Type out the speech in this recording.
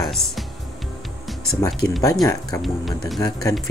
Semakin banyak kamu mendengarkan.